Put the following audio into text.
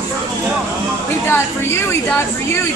He died for you. He died for you. He